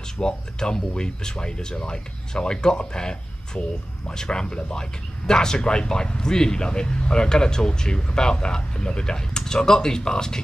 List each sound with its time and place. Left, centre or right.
0.2 s speech: centre